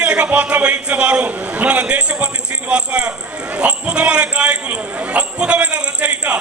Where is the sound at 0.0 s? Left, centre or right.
Centre.